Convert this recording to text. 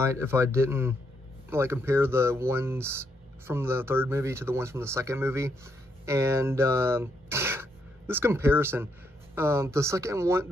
If I didn't like compare the ones from the third movie to the ones from the second movie, and this comparison, the second one,